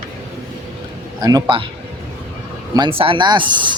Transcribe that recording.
Ano pa? Mansanas.